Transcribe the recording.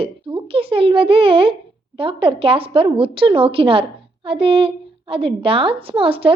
தூக்கி செல்வது? Doctor Casper உற்று நோக்கினார். அது டான்ஸ் மாஸ்டர்.